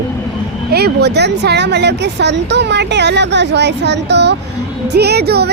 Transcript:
એ ભોજનશાળા મતલબ કે સંતો માટે અલગ જ હોય. સંતો જે જોવે.